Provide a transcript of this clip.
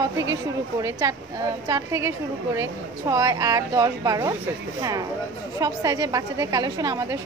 থেকে শুরু করে 4 থেকে শুরু করে 6, 8, 10, 12, হ্যাঁ, সব সাইজের বাচ্চাদের কালেকশন আমাদের।